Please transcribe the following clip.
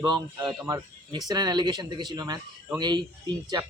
এবং তোমার mixture and alligation থেকে ছিল ম্যাথ। এবং এই তিন চ্যাপ্টার।